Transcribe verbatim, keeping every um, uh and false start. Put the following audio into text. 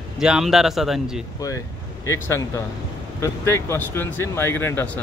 जे आमदार आसा तांची. पळय, एक सांगता, प्रत्येक कॉन्स्टिट्युएन्सीन मायग्रंट आसा.